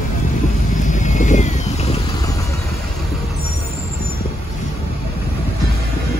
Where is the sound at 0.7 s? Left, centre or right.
Left.